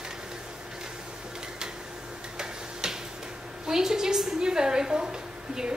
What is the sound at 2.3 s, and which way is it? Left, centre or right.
Tick-tock, centre.